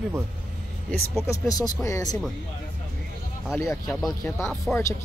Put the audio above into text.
Mano. Esse poucas pessoas conhecem, mano. Ali, aqui, a banquinha tá forte aqui.